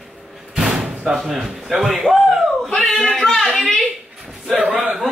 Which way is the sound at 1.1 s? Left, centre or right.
Centre.